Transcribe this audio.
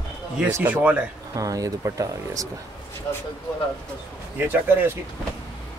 ये इसकी शॉल है। हाँ, ये दुपट्टा आ गया इसका। ये चेक करें इसकी।